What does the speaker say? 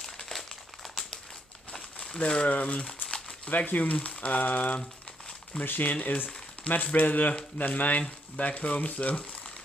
Their vacuum machine is much better than mine back home, so.